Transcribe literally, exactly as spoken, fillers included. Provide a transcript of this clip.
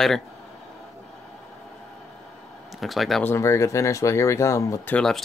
Later. Looks like that wasn't a very good finish, but here we come with two laps.